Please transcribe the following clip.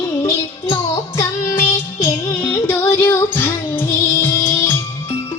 നോക്കമ്മേ എന്തൊരു ഭംഗി.